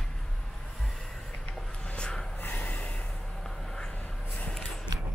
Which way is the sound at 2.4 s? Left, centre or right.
Left.